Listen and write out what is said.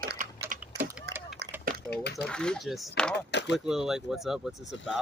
So what's up, dude? Just a quick little like, what's up? What's this about?